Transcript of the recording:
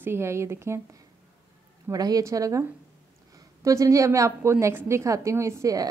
सी है, ये देखें, बड़ा ही अच्छा लगा। तो चलिए अब मैं आपको नेक्स्ट दिखाती हूँ। इससे।